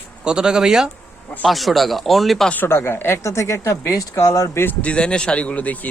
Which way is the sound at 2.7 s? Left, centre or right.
Left.